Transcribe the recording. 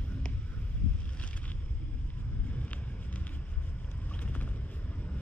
(no speech)